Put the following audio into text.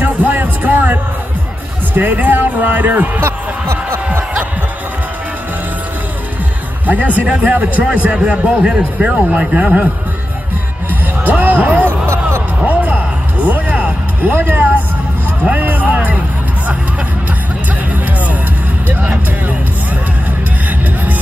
Still playing score it. Stay down, Ryder. I guess he doesn't have a choice after that bull hit his barrel like that, huh? Whoa! Hold on. Look out. Look out. Stay in there.